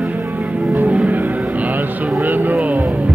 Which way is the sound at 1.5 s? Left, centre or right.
Right.